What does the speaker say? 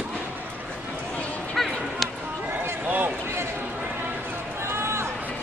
Low.